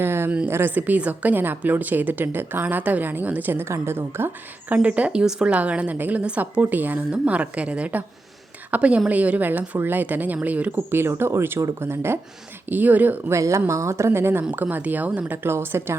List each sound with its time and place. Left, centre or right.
0.0 s a sound: right
0.4 s a woman's voice: right
4.7 s a woman's voice: centre
11.0 s a woman's voice: right
13.3 s a woman's voice: right; by 15.4 s centre
15.4 s a woman's voice: right